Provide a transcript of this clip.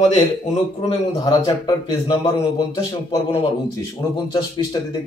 আমাদের অনুক্রম এবং ধারা chapter page number 49 এবং পর্ব নম্বর 29। 49 পৃষ্ঠাতে।